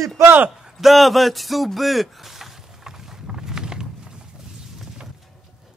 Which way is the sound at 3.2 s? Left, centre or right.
Centre.